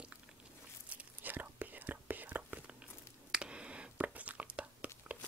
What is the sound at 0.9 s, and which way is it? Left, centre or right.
Whispering, right.